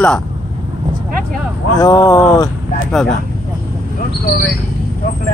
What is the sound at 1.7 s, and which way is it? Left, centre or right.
Speech, centre.